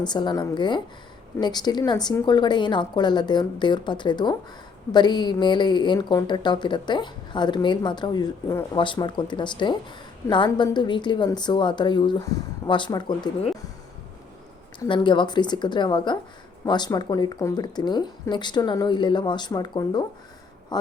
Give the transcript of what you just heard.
ಅನ್ಸಲ್ಲ ನಮಗೆ. ನೆಕ್ಸ್ಟ್ ಇಲ್ಲಿ ನಾನು ಸಿಂಕ್ ಒಳಗಡೆ ಏನು ಹಾಕ್ಕೊಳ್ಳಲ್ಲ ದೇವ್ರ ಪಾತ್ರೆದು. ಬರೀ ಮೇಲೆ ಏನು ಕೌಂಟರ್ ಟಾಪ್ ಇರುತ್ತೆ, ಅದ್ರ ಮೇಲೆ ಮಾತ್ರ ವಾಶ್ ಮಾಡ್ಕೊತೀನಿ ಅಷ್ಟೇ. ನಾನು ಬಂದು ವೀಕ್ಲಿ ಒನ್ಸು ಆ ಥರ ವಾಶ್ ಮಾಡ್ಕೊತೀನಿ. ನನಗೆ ಯಾವಾಗ ಫ್ರೀ ಸಿಕ್ಕಿದ್ರೆ ಆವಾಗ ವಾಶ್ ಮಾಡ್ಕೊಂಡು ಇಟ್ಕೊಂಡ್ಬಿಡ್ತೀನಿ. ನೆಕ್ಸ್ಟು ನಾನು ಇಲ್ಲೆಲ್ಲ ವಾಶ್ ಮಾಡಿಕೊಂಡು.